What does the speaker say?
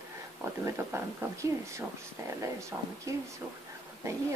Otimme då Palmkov Kirsuhsta ja Suomen kirsuh.